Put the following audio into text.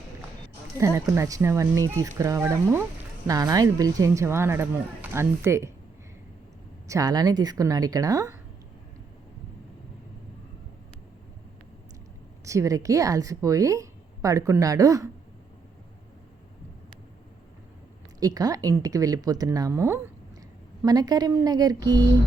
తనకు నచ్చినవన్నీ తీసుకురావడము, నానా ఇది బిల్ చేయించవా అనడము, అంతే. చాలానే తీసుకున్నాడు ఇక్కడ. చివరికి అలసిపోయి పడుకున్నాడు. ఇక ఇంటికి వెళ్ళిపోతున్నాము మన కరీంనగర్కి.